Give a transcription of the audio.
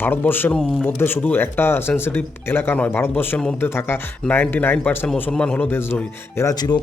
ভারতবর্ষের মধ্যে শুধু একটা সেন্সিটিভ এলাকা নয়, ভারতবর্ষের মধ্যে থাকা 99% মুসলমান হলো দেশদ্রোহী। এরা চির।